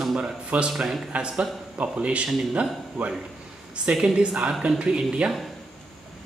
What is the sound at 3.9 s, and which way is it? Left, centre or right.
Speech, centre.